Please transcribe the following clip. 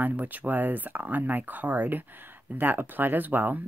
Which was on my card, that applied as well.